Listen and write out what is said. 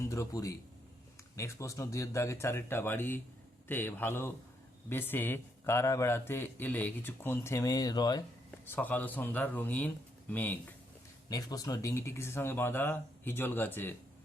Indrapuri. Next প্রশ্ন, দুইয়ের দাগে চারেরটা, বাড়িতে ভালোবেসে কারা বেড়াতে এলে কিছুক্ষণ থেমে রয়? সকাল ও সন্ধ্যার রঙিন মেঘ। নেক্সট প্রশ্ন, ডিঙিটি কিসের সঙ্গে বাঁধা? হিজল গাছে।